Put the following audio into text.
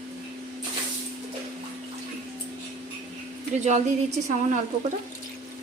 একটু জল দিয়ে দিচ্ছি সামান্য অল্প করে।